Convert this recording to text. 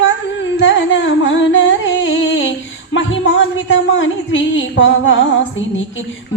వందనమనరే మహిమాన్వితమణి ద్వీపవాసినికి.